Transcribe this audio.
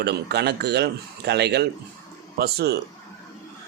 கணக்குகள், கலைகள், பசு.